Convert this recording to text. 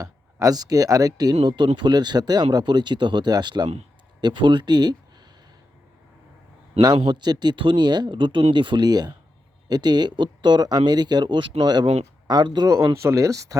আজকে আরেকটি নতুন ফুলের সাথে আমরা পরিচিত হতে আসলাম। এ ফুলটি নাম হচ্ছে টিথোনিয়া রুটুন্ডিফোলিয়া। এটি উত্তর আমেরিকার উষ্ণ এবং আর্দ্র অঞ্চলের।